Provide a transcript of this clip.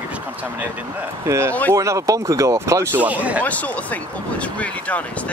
Just contaminated in there. Yeah. Or another bomb could go off, closer one. I sort of think all it's really done is.